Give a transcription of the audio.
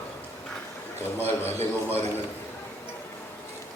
ബാല്യകൗമാരങ്ങൾ.